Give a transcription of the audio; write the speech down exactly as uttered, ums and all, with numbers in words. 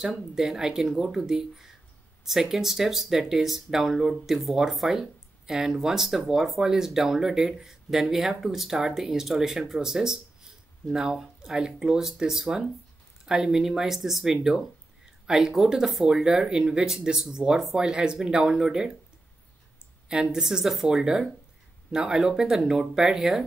Then I can go to the second steps, that is download the W A R file. And once the W A R file is downloaded, then we have to start the installation process. Now I'll close this one. I'll minimize this window. I'll go to the folder in which this W A R file has been downloaded, and this is the folder. Now I'll open the notepad here.